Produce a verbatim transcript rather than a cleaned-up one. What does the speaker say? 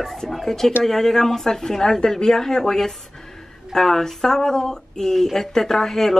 Ok, chicas, ya llegamos al final del viaje. Hoy es uh, sábado y este traje lo